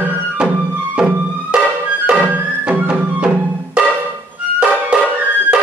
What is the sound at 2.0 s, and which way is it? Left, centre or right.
Music, right.